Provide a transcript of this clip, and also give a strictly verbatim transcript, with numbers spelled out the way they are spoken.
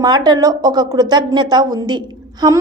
మాటల్లో ఒక కృతజ్ఞత ఉంది.